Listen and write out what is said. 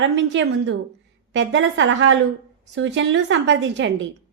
ప్రారంభించే ముందు పెద్దల సలహాలు, సూచనలు సంప్రదించండి.